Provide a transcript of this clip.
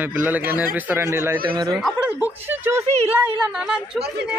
మీ పిల్లలకి ఏం నేర్పిస్తారండి ఇలా అయితే మీరు? అప్పుడు బుక్స్ చూసి ఇలా ఇలా నాన్న చూసి.